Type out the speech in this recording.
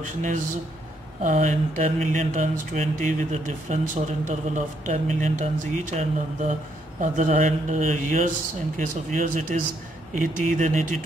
Is in 10 million tons, 20 with a difference or interval of 10 million tons each, and on the other hand years, in case of years it is 80, then 82.